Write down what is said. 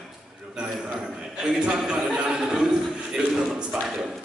No, yeah, all right. We can talk about it down in the booth. Really put him on the spot there.